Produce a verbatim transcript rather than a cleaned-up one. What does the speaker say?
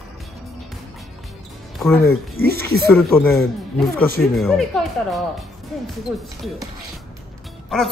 これね、意識するとね、難しいのよ。ゆっくり描いたら線すごいつくよ。あら。